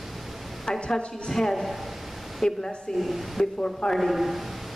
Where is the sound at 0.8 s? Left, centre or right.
Left.